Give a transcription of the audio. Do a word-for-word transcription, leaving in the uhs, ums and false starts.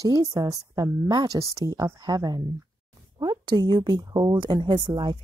Jesus, the majesty of heaven. What do you behold in his life?